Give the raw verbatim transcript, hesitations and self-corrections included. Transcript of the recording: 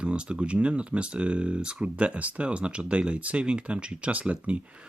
dwunastogodzinnym, natomiast y, skrót D S T oznacza Daylight Saving Time, czyli czas letni.